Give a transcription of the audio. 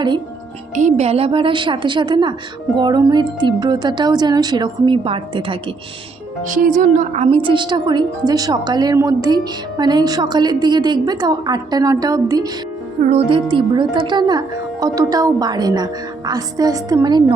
এই বেলা বাড়ার সাথে সাথে না গরমের তীব্রতাটাও যেন সেরকমই বাড়তে থাকে। সেই জন্য আমি চেষ্টা করি যে সকালের মধ্যেই, মানে সকালের দিকে দেখবে তাও 8টা 9টা অবধি রোদের তীব্রতাটা না অতটাও বাড়ে না, আস্তে আস্তে মানে।